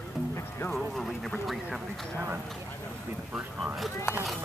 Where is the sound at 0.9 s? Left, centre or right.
Centre.